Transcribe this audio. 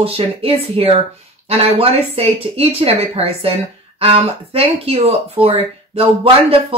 Is here. And I want to say to each and every person, thank you for the wonderful